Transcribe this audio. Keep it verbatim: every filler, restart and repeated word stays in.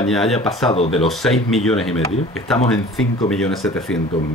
Haya pasado de los seis millones y medio, estamos en cinco millones setecientos.